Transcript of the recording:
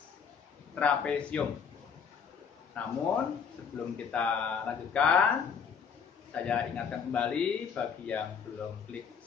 trapesium. Namun sebelum kita lanjutkan, saya ingatkan kembali bagi yang belum klik